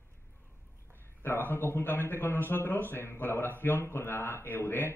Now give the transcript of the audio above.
Trabajan conjuntamente con nosotros en colaboración con la EUD.